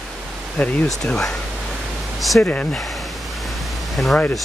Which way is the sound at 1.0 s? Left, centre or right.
Centre.